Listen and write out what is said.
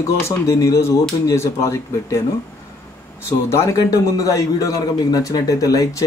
కోసం దీన్ని ఈరోజు ఓపెన్ చేసే ప్రాజెక్ట్ పెట్టాను. సో దానికంటే ముందుగా ఈ వీడియో కనుక మీకు నచ్చినట్టయితే లైక్ చేయండి.